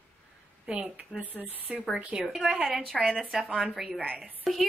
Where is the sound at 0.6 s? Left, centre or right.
Right.